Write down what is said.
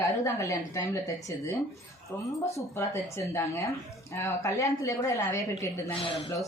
60ஆம் கல்யாண டைமில் தைச்சது. ரொம்ப சூப்பராக தைச்சிருந்தாங்க. கல்யாணத்துலேயே கூட எல்லாம் நிறைய பேர் கேட்டிருந்தாங்க ப்ளவுஸ்.